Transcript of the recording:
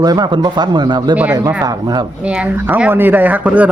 รวยมากเพิ่นบ่ฟันมื้อนะครับเลยบ่ได้มาฝากนะครับ แม่น เอาวันนี้ได้ฮักเพิ่นเอิ้น